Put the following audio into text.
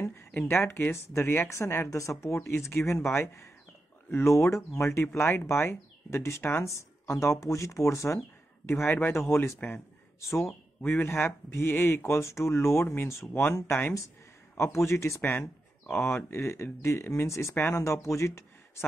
In that case, the reaction at the support is given by load multiplied by the distance on the opposite portion divided by the whole span. So we will have VA equals to load, means 1 times opposite span, means span on the opposite.